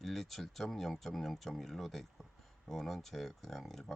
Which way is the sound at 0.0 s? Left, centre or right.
Centre.